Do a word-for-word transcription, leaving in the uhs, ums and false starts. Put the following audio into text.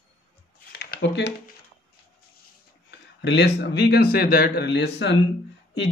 Okay, relation, we can say that relation is.